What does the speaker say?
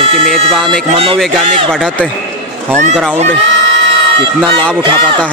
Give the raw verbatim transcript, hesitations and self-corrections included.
कि मेजबान एक मनोवैज्ञानिक बढ़त, होम ग्राउंड कितना लाभ उठा पाता है।